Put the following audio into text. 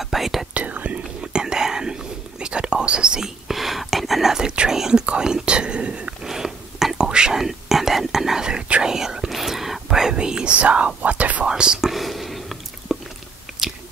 By the dune, and then we could also see in another trail going to an ocean, and then another trail where we saw waterfalls.